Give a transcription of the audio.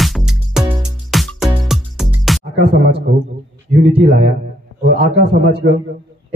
आका समाज को यूनिटी लाया और आका समाज को।